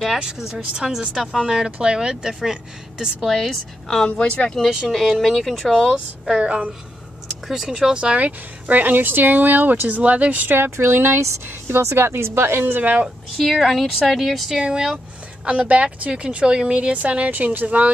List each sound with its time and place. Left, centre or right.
0.2 s speech: centre
3.3 s a woman's voice: centre
4.2 s speech: left
4.8 s speech: centre
6.4 s speech: right
7.4 s speech: centre
7.9 s speech: right
8.3 s speech: right
10.5 s speech: right
13.4 s speech: centre
14.6 s speech: centre
15.4 s speech: right
16.9 s speech: right